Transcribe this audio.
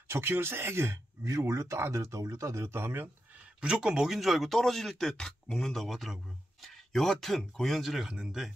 저킹을 세게 위로 올렸다 내렸다 올렸다 내렸다 하면 무조건 먹인 줄 알고 떨어질 때 탁 먹는다고 하더라고요. 여하튼 공현진을 갔는데.